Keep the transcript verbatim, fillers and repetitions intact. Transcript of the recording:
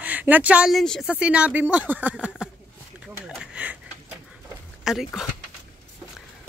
Na-challenge sa sinabi mo. Aray ko.